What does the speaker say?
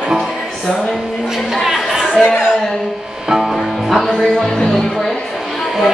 Sorry. And I'm gonna bring home the canoe for you.